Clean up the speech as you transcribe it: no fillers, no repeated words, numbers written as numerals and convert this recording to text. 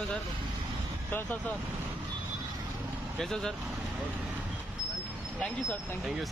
Sir sir sir sir कैसे हो sir? Thank you sir, thank you.